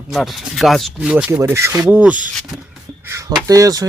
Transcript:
আপনার গাছগুলো একেবারে সবুজ সতেজ।